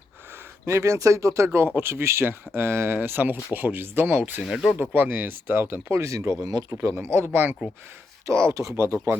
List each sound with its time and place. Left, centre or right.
0.6 s speech: right
1.5 s speech: right
4.4 s speech: centre
4.9 s speech: right
6.4 s speech: right
6.9 s speech: right
8.3 s speech: right
8.7 s speech: right